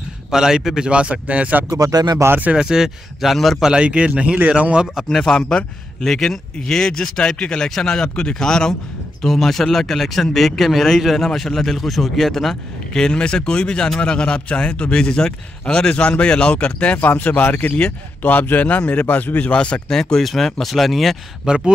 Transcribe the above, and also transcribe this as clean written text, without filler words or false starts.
पलाई पे भिजवा सकते हैं। ऐसे आपको पता है मैं बाहर से वैसे जानवर पलाई के नहीं ले रहा हूँ अब अपने फार्म पर, लेकिन ये जिस टाइप की कलेक्शन आज आपको दिखा रहा हूँ तो माशाल्लाह कलेक्शन देख के मेरा ही जो है ना माशाल्लाह दिल खुश हो गया इतना कि इनमें से कोई भी जानवर अगर आप चाहें तो बेझिझक, अगर रिजवान भाई अलाउ करते हैं फार्म से बाहर के लिए तो आप जो है ना मेरे पास भी भिजवा सकते हैं, कोई इसमें मसला नहीं है। भरपूर।